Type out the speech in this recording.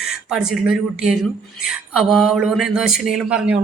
പഠിച്ചിട്ടുള്ളൊരു കുട്ടിയായിരുന്നു. അപ്പോൾ അവൾ പറഞ്ഞു എന്താ ആവശ്യമുണ്ടെങ്കിലും പറഞ്ഞോളാം.